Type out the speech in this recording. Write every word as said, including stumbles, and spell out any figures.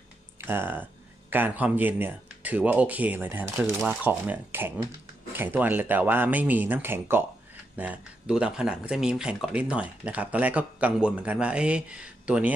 การความเย็นเนี่ยถือว่าโอเคเลยนะฮะก็คือว่าของเนี่ยแข็งแข็งตัวอันเลยแต่ว่าไม่มีน้ำแข็งเกาะนะดูตามผนังก็จะมีน้ำแข็งเกาะนิดหน่อยนะครับตอนแรกก็กังวลเหมือนกันว่าเอ๊ะตัวนี้